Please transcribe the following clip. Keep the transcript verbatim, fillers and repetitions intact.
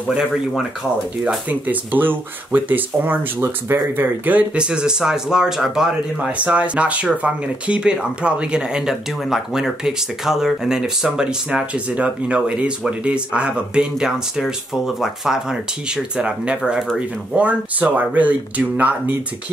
Whatever you want to call it, dude. I think this blue with this orange looks very, very good. This is a size large. I bought it in my size. Not sure if I'm gonna keep it. I'm probably gonna end up doing like winner picks the color, and then if somebody snatches it up, you know, it is what it is. I have a bin downstairs full of like five hundred t-shirts that I've never ever even worn, so I really do not need to keep.